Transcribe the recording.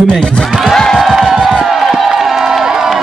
Mengi sana.